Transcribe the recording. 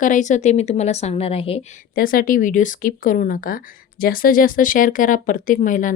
करायचं ते मी तुम्हाला सांगणार आहे. त्यासाठी व्हिडिओ स्किप करू नका, जास्तीत जास्त शेअर करा प्रत्येक महिलांना.